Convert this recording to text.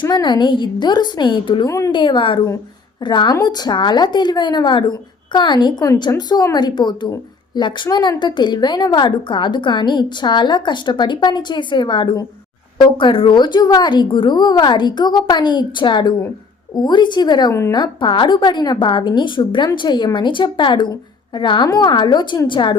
లక్ష్మణ్ అనే ఇద్దరు స్నేహితులు ఉండేవారు. రాము చాలా తెలివైనవాడు, కానీ కొంచెం సోమరిపోతు. లక్ష్మణ్ అంత తెలివైనవాడు కాదు, కానీ చాలా కష్టపడి పనిచేసేవాడు. ఒకరోజు వారి గురువు వారికి ఒక పని ఇచ్చాడు. ఊరి చివర ఉన్న పాడుబడిన బావిని శుభ్రం చెయ్యమని చెప్పాడు. రాము ఆలోచించాడు.